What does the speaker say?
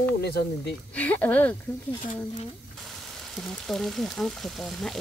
Nên sao mình đi. Ừ, cứ kia cho nó. Nó tôi nó thì ăn khử bỏ mẹ.